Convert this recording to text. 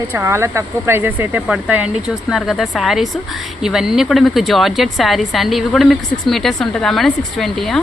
చాలా తక్కువ ప్రైజెస్ అయితే పడతాయండి. చూస్తున్నారు కదా శారీస్, ఇవన్నీ కూడా మీకు జార్జెట్ శారీస్ అండి. ఇవి కూడా మీకు 6 మీటర్స్ ఉంటుందా మేడం? 620?